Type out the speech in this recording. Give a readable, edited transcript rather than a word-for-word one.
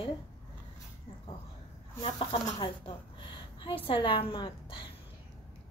Nako, napakamahal to. Ay, salamat.